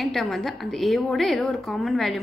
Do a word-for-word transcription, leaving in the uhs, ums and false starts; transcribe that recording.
Term வந்து அந்த ஏவோட ஏதோ ஒரு காமன் வேல்யூ.